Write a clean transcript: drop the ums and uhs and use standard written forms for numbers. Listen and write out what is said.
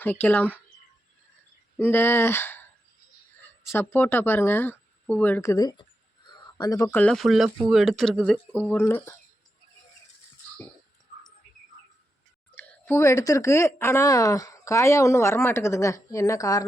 வைக்கலாம். இந்த சப்போட்டா பாருங்கள், பூ எடுக்குது. அந்த பக்கம்லாம் ஃபுல்லாக பூ எடுத்துருக்குது. ஒவ்வொன்று பூ எடுத்திருக்கு. ஆனால் காயாக ஒன்றும் வரமாட்டேங்குதுங்க. என்ன காரணம்?